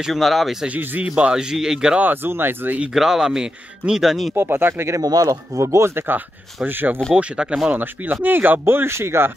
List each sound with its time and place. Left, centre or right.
0.0 s speech: centre
0.7 s speech: right
1.0 s speech: centre
2.0 s speech: right
2.9 s speech: centre
4.4 s speech: right
5.0 s speech: right
6.0 s speech: right
7.2 s speech: centre
7.7 s speech: right